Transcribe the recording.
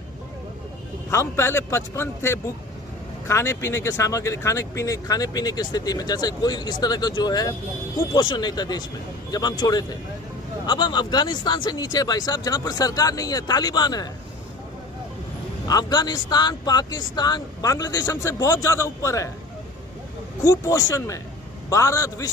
हम पहले 55 थे भूख, खाने पीने के सामग्री, खाने पीने की स्थिति में, जैसे कोई इस तरह का जो है कुपोषण नहीं था देश में जब हम छोड़े थे। अब हम अफगानिस्तान से नीचे भाई साहब, जहां पर सरकार नहीं है, तालिबान है। अफगानिस्तान, पाकिस्तान, बांग्लादेश हमसे बहुत ज्यादा ऊपर है कुपोषण में। भारत विश्व।